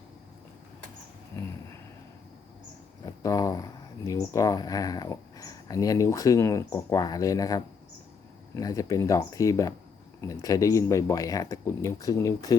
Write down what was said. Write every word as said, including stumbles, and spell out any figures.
แล้วก็นิ้วก็อ่า อันนี้นิ้วครึ่งกว่าๆเลยนะครับ น่าจะเป็นดอกที่แบบเหมือนเคยได้ยินบ่อยๆฮะตะกรุดนิ้วครึ่งนิ้วครึ่ง